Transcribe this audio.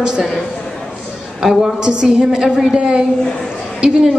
Person. I walked to see him every day, even in